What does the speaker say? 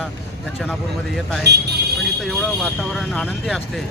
या चेनापूरमध्ये येत आहे. पण इथं एवढं वातावरण आनंदी असते.